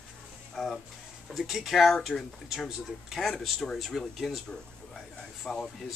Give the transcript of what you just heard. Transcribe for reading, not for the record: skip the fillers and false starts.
The key character in terms of the cannabis story is really Ginsberg. I followed his